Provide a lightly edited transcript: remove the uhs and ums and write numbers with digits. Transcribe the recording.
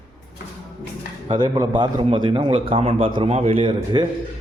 அதே போல் பாத்ரூம் பார்த்திங்கன்னா உங்களுக்கு காமன் பாத்ரூமாக வெளியே இருக்குது.